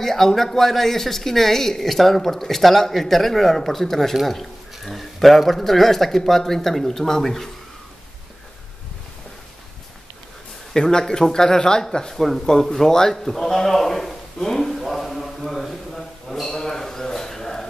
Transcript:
A una cuadra de esa esquina de ahí está el aeropuerto, está el terreno del aeropuerto internacional. Pero el aeropuerto internacional está aquí para 30 minutos más o menos. Son casas altas, con alto.